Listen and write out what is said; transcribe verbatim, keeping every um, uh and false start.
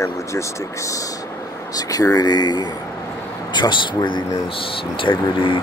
Logistics, security, trustworthiness, integrity.